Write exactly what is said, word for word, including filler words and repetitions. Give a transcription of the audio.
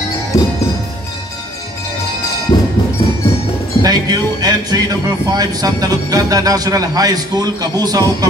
Thank you. Entry number five, Santa Lutgarda National High School, Cabusao.